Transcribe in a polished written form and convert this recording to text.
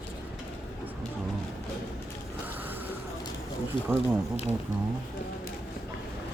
38번에 뽑아볼게요.